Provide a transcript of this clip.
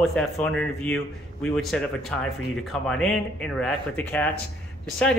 With that phone interview, we would set up a time for you to come on in, interact with the cats, decide.